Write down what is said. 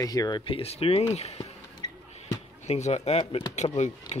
Hero PS3, things like that, but a couple of